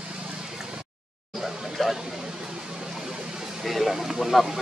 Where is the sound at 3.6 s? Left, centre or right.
Centre.